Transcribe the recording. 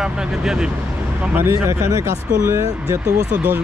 আপনাকে দিয়ে দিবে। মানে এখানে কাজ করলে যত বছর 10।